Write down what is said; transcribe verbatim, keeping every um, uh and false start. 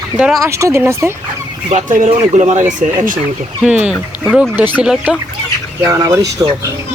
ধরো আষ্ট দিন আছে। বাচ্চা এবারে অনেকগুলো মারা গেছে একশো মতো। হুম, রোগ ধরছিল তো। এখন আবার স্টক।